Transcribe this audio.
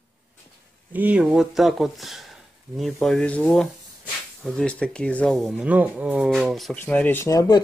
И вот так вот не повезло. Вот здесь такие заломы. Ну, собственно, речь не об этом.